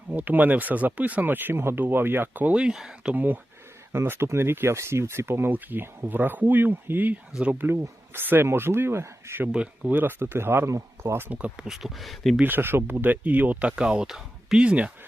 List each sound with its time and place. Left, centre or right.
0.1 s speech: centre
2.6 s speech: centre; by 9.5 s right
9.5 s speech: centre
11.3 s speech: centre
12.4 s speech: right